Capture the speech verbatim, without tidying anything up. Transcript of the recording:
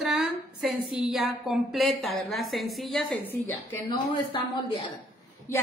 Sencilla, completa, ¿verdad? Sencilla, sencilla, que no está moldeada. Y